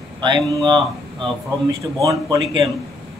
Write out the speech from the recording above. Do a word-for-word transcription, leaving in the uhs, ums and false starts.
I am uh, uh, from Mister Bond Polychem.